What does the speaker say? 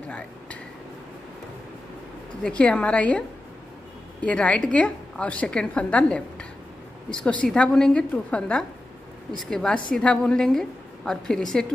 Right. तो देखिए हमारा ये राइट गया और सेकंड फंदा लेफ्ट। इसको सीधा बुनेंगे 2 फंदा, इसके बाद सीधा बुन लेंगे और फिर इसे।